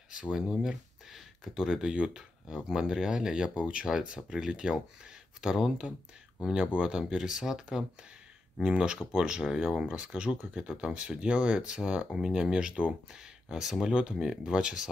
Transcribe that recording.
Свой номер, который дают в Монреале. Я, получается, прилетел в Торонто. У меня была там пересадка. Немножко позже я вам расскажу, как это там все делается. У меня между самолетами 2 часа.